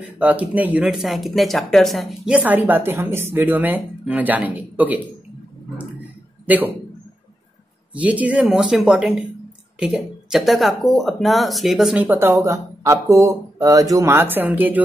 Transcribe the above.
कितने यूनिट्स हैं, कितने चैप्टर्स हैं, ये सारी बातें हम इस वीडियो में जानेंगे। ओके, देखो ये चीज़ें मोस्ट इंपॉर्टेंट है, ठीक है। जब तक आपको अपना सिलेबस नहीं पता होगा, आपको जो मार्क्स हैं उनके जो